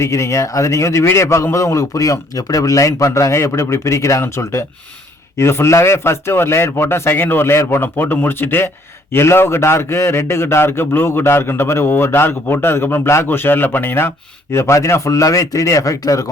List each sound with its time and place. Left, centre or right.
0.0 s a man's voice: left
14.5 s a man's voice: left